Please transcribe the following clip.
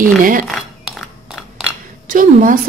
إناء، ثم.